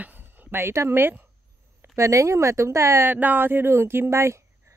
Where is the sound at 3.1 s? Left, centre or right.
Right.